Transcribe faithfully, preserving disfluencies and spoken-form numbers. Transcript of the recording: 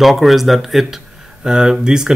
Docker is that it uh, these